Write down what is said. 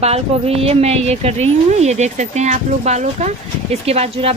बाल को भी ये मैं ये कर रही हूँ, ये देख सकते हैं आप लोग बालों का। इसके बाद जुड़ा।